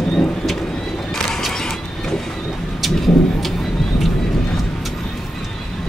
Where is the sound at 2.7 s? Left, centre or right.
Centre.